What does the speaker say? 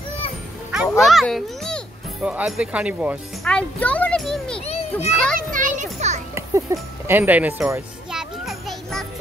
I want meat. Or other carnivores. I don't want to be meat. You call dinosaurs. And dinosaurs. Yeah, because they love to